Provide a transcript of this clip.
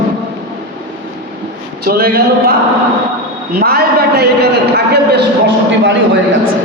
চলে গেল বাপ, মায়ের বেটা এখানে থাকে, বেশ বসতি বাড়ি হয়ে গেছে।